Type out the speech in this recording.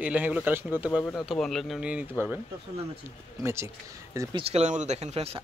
এই লেহেঙ্গাগুলো কালেকশন করতে পারবেন অথবা অনলাইনেও নিয়ে নিতে পারবেন। ম্যাচিং। এই যে পিচ কালারের মধ্যে দেখেন ফ্রেন্ডস।